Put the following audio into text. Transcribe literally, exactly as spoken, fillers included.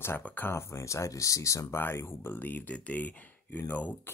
Type of confidence. I just see somebody who believed that they, you know,